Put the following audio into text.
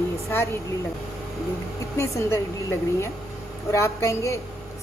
ये सारी इडली लग, कितनी सुंदर इडली लग रही है। और आप कहेंगे।